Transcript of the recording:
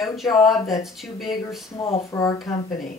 No job that's too big or small for our company.